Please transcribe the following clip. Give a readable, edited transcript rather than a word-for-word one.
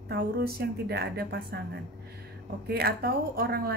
Taurus yang tidak ada pasangan. Oke, atau orang lain.